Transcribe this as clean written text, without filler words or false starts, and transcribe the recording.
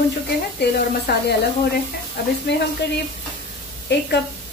भून चुके हैं, तेल और मसाले अलग हो रहे हैं। अब इसमें हम करीब 1 कप।